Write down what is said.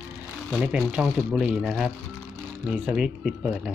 ตัวนี้เป็นช่องจุดบุหรี่นะครับ มีสวิตช์ปิดเปิดนะ